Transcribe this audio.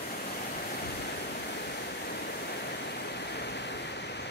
(no speech)